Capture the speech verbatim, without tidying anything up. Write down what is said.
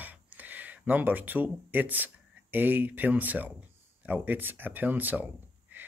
Number two، it's a pencil أو it's a pencil.